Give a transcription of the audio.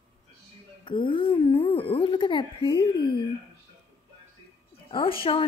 Good move. Oh, look at that pretty. Oh, showing.